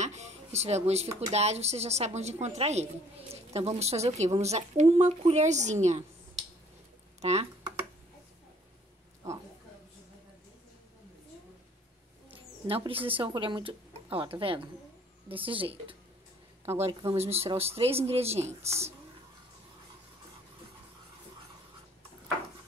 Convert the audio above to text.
Se tiver alguma dificuldade, você já sabe onde encontrar ele. Então, vamos fazer o quê? Vamos usar uma colherzinha, tá? Ó. Não precisa ser uma colher muito... Ó, tá vendo? Desse jeito. Então, agora que vamos misturar os três ingredientes.